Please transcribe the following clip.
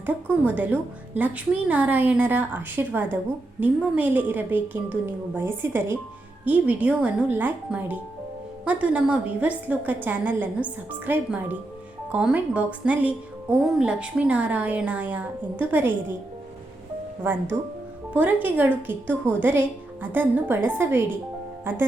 ಅದಕ್ಕೂ ಮೊದಲು ಲಕ್ಷ್ಮೀನಾರಾಯಣರ ಆಶೀರ್ವಾದವು ನಿಮ್ಮ ಮೇಲೆ ಇರಬೇಕೆಂದು ನೀವು ಬಯಸಿದರೆ ಈ ವಿಡಿಯೋವನ್ನು ಲೈಕ್ ಮಾಡಿ ಮತ್ತು ನಮ್ಮ ವೀವರ್ಸ್ ಲೋಕ ಚಾನಲನ್ನು ಸಬ್ಸ್ಕ್ರೈಬ್ ಮಾಡಿ. ಕಾಮೆಂಟ್ ಬಾಕ್ಸ್ನಲ್ಲಿ ಓಂ ಲಕ್ಷ್ಮೀನಾರಾಯಣಾಯ ಎಂದು ಬರೆಯಿರಿ. 1. ಪೊರಕೆಗಳು ಕಿತ್ತು ಹೋದರೆ ಅದನ್ನು ಬಳಸಬೇಡಿ. ಅದನ್ನು.